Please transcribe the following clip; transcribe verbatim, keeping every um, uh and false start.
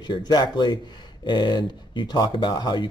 Exactly, and you talk about how you